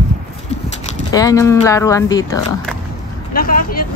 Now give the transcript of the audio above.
Ayan yung laruan dito. Nakaakyat.